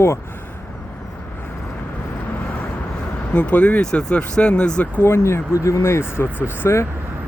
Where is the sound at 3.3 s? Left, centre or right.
Left.